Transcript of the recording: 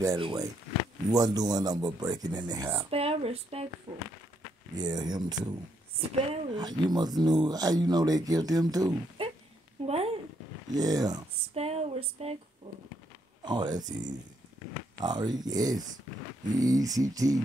That away. You wasn't doing nothing but breaking in the house. Spell respectful. Yeah, him too. Spell it. You must know how you know they killed him too. What? Yeah. Spell respectful. Oh, that's easy. R-E-S-P-E-C-T.